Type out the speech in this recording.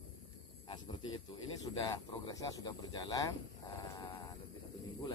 Nah, seperti itu. Ini sudah progresnya sudah berjalan lebih satu minggu.